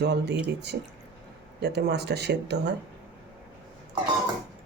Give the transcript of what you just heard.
জল দিয়ে দিচ্ছি যাতে মাছটা সেদ্ধ হয়।